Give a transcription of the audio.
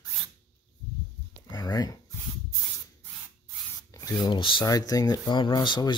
All right. Do the little side thing that Bob Ross always